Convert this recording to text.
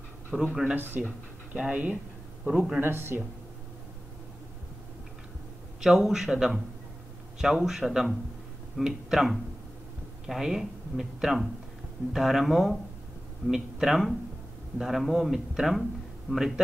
रुग्णस्य, क्या है ये? रुग्णस्य। चौषधम, चौषधम मित्रम, क्या है ये? मित्रम। धर्मो मित्रम, धर्मो मित्रम। मृत।